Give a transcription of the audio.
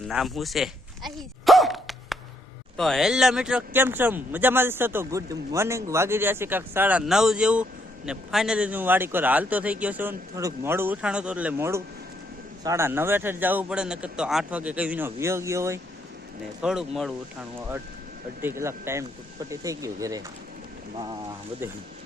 નામ શું છે? તો હેલો મિત્રો, કેમ છો? મજામાં જ છો? તો ગુડ મોર્નિંગ. વાગી રહ્યા છે કાંઈક 9:30 જેવું ને ફાઇનલી હું વાડી પર હાલતો થઈ ગયો છું. થોડુંક મોડું ઉઠાણું હતું એટલે મોડું 9:30 હેઠળ જવું પડે, નકર તો 8 વાગે કઈ વિનો વિયો ગયો હોય. ને થોડુંક મોડું ઉઠાણું, અડધી કલાક ટાઈમ ખોટી થઈ ગયું ઘરે. એમાં બધું.